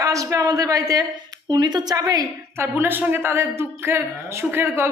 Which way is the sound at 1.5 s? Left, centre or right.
Right.